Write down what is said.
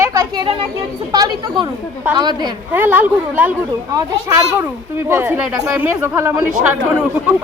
কয় কি এটা নাকি হচ্ছে পালিত গরু আমাদের। হ্যাঁ, লাল গরু, লাল গরু। আমাদের ষাঁড় গরু। তুমি বলছিলে এটা, কয় মেজো খালামণি ষাঁড় গরু।